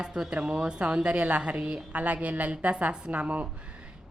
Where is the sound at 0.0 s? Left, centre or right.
Centre.